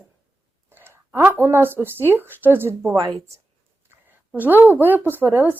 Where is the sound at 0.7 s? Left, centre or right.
Right.